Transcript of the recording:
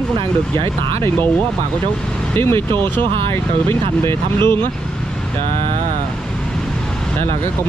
Cũng đang được giải tỏa đền bù á bà cô chú. Tuyến metro số 2 từ Bến Thành về Tham Lương á. Đây là cái công.